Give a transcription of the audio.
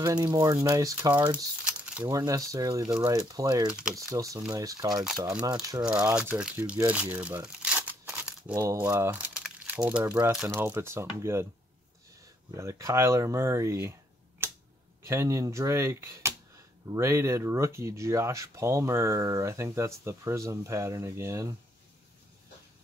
Any more nice cards? They weren't necessarily the right players, but still some nice cards. So I'm not sure our odds are too good here, but we'll hold our breath and hope it's something good. We got a Kyler Murray, Kenyan Drake, rated rookie Josh Palmer. I think that's the prism pattern again.